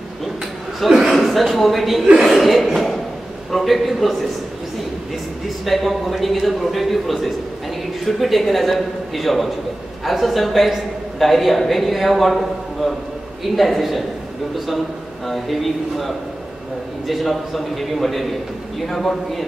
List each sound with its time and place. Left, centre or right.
0.7 s a man's voice: centre
5.7 s a woman's voice: centre
15.2 s a woman's voice: centre